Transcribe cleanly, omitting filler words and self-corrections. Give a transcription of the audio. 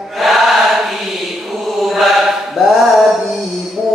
Kaki kubak. Babi.